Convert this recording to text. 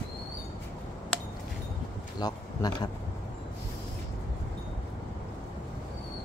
ล็อกนะครับ